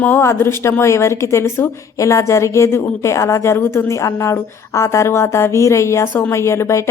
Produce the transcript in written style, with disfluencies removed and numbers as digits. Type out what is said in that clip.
అదృష్టమో ఎవరికి తెలుసు? ఎలా జరిగేది ఉంటే అలా జరుగుతుంది అన్నాడు. ఆ తరువాత వీరయ్య, సోమయ్యలు బయట.